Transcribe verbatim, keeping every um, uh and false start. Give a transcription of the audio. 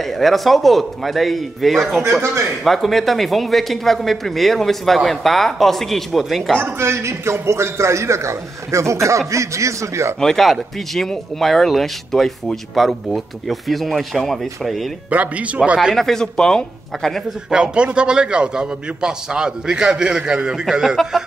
Era só o Boto, mas daí veio. Vai comer também. Vai comer também. Vamos ver quem que vai comer primeiro, vamos ver se vai ah. aguentar. Ó, seguinte, Boto, vem cá. O gordo ganha em mim, porque é um boca de traíra, cara. Eu nunca vi disso, viado. Molecada, pedimos o maior lanche do iFood para o Boto. Eu fiz um lanchão uma vez pra ele. Brabíssimo. A Karina fez o pão. A Karina fez o pão. É, o pão não tava legal, tava meio passado. Brincadeira, Karina, brincadeira.